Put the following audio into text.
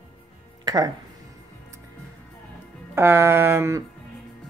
Okay.